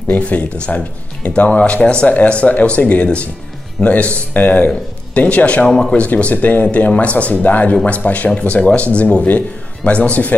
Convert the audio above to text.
Bem feita, sabe? Então eu acho que essa é o segredo, assim. Tente achar uma coisa que você tenha mais facilidade ou mais paixão, que você gosta de desenvolver, mas não se feche.